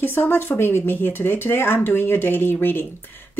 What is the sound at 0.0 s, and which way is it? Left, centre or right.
Speech, left.